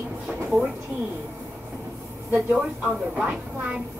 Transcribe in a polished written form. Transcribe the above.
14. The doors on the right flank.